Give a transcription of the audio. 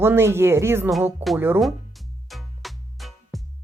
Вони є різного кольору.